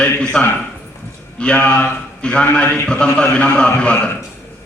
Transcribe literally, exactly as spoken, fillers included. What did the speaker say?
जय किसान या तिघांनाही प्रथमतः विनम्र अभिवादन.